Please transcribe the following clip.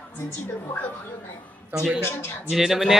尊敬的顾客朋友们，进入商场 Nhìn thấy nó.